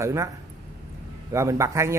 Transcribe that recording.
Thử nó. Rồi mình bật than.